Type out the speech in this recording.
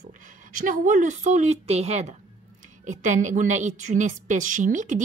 شنو هو le soluté هذا؟ قلنا est une espèce chimique.